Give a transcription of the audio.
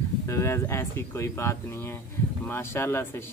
तो ऐसी कोई बात नहीं है, माशाल्लाह से।